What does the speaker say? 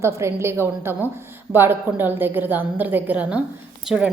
ఫ్రెండ్లీగా ఉంటాము బాడుక్కుండే వాళ్ళ దగ్గర అందరి దగ్గరను. చూడండి.